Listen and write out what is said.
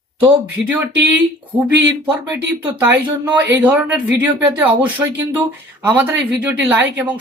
তো ভিডিওটি খুবই ইনফরমেটিভ, তো তাই জন্য এই ধরনের ভিডিও পেতে অবশ্যই কিন্তু আমাদের এই ভিডিওটি লাইক এবং